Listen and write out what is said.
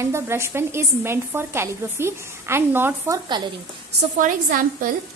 And the brush pen is meant for calligraphy and not for coloring. So for example,